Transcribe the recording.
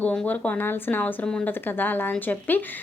గోంగూర కొనాల్సిన అవసరం ఉండదు కదా అలా అని చెప్పి.